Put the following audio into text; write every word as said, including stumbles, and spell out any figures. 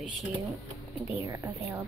You they're available.